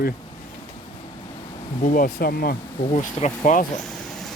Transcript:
Була сама гостра фаза.